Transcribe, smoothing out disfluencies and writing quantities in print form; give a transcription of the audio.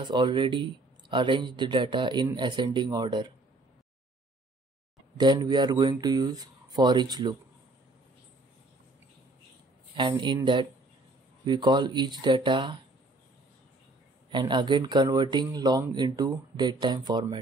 Already arranged the data in ascending order. Then we are going to use for each loop, and in that we call each data and again converting long into datetime format.